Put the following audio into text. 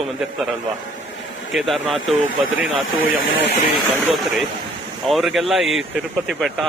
ಬಂದಿರ್ತಾರಲ್ವಾ, ಕೇದಾರ್ನಾಥ್, ಬದ್ರಿನಾಥ್, ಯಮುನೋತ್ರಿ, ಗಂಗೋತ್ರಿ, ಅವ್ರಿಗೆಲ್ಲ ಈ ತಿರುಪತಿ ಬೆಟ್ಟ.